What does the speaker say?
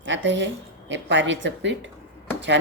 आता हे पारीचं पीठ छान.